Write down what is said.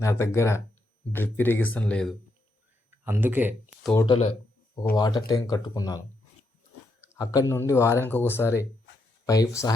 నా దగ్గర drip irrigation లేదు. అందుకే తోటలో ఒక వాటర్ ట్యాంక్ కట్టుకున్నాను. అక్కడి నుండి వారానికి ఒకసారి పైపు సహాయం.